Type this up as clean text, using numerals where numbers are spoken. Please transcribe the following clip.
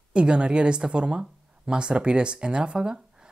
Y ganaría de esta forma más rapidez en ráfaga.